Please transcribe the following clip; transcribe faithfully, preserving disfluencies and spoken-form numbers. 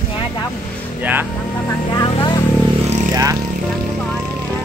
Nhà chồng. Dạ. Chồng ta bằng rau đó. Dạ.